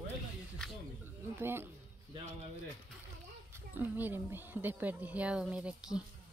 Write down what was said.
Ven. Ya van a ver esto. Miren, ve, desperdiciado, mire aquí.